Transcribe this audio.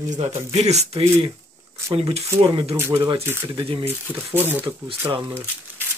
Не знаю, там бересты, какой-нибудь формы другой. Давайте придадим ей какую-то форму такую странную.